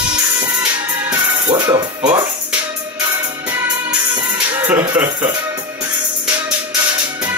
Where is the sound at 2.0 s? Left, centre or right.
Right.